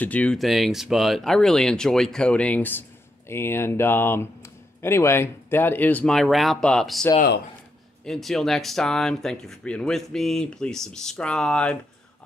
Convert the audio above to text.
To do things, but I really enjoy coatings. And anyway, that is my wrap up. So until next time, thank you for being with me. Please subscribe.